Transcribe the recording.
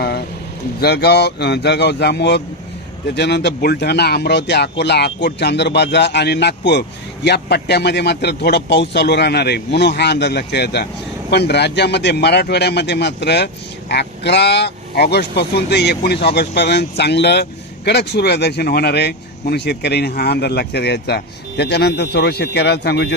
जळगाव, जळगाव जामोद, त्याच्यानंतर बुलढाणा, अमरावती, अकोला, अकोट, चांदूर बाजार आणि नागपूर या पट्ट्यामध्ये मात्र थोडा पाऊस चालू राहणार आहे, म्हणून हा अंदाज लक्षात घ्यायचा. पण राज्यामध्ये मराठवाड्यामध्ये मात्र 11 ऑगस्टपासून ते 19 ऑगस्टपर्यंत चांगलं कडक सूर्यदर्शन होणार आहे, म्हणून शेतकऱ्यांनी हा अंदाज लक्षात घ्यायचा. त्याच्यानंतर सर्व शेतकऱ्याला सांगू.